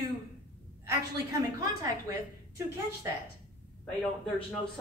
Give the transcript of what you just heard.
Actually come in contact with to catch that. They don't, there's no.